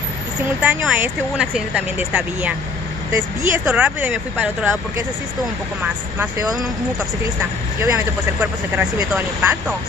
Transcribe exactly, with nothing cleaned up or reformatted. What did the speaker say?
Y simultáneo a este hubo un accidente también de esta vía. Entonces vi esto rápido y me fui para el otro lado porque ese sí estuvo un poco más, más feo, un, un motociclista. Y obviamente pues el cuerpo es el que recibe todo el impacto.